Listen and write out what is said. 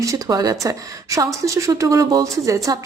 নিশ্চিত হওয়া গেছে। সংশ্লিষ্ট সূত্রগুলো বলছে যে ছাত্র